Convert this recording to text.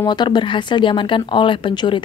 Motor berhasil diamankan oleh pencuri.